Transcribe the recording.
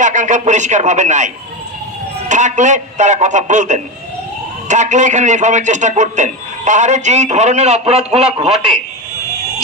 আকাঙ্ক্ষা পরিষ্কারভাবে নাই। থাকলে তারা কথা বলতেন, থাকলে এখানে রিফর্মের চেষ্টা করতেন। পাহাড়ে যেই ধরনের অপরাধগুলো ঘটে।